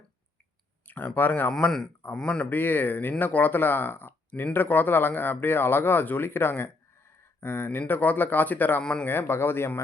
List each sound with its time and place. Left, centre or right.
0.9 s speech: left
7.8 s speech: left
8.8 s speech: centre
9.0 s speech: left